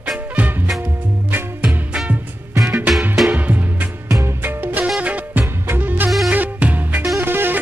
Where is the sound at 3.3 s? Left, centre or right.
Right.